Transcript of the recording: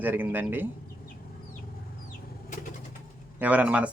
జరిగిందండి. ఎవరైనా మన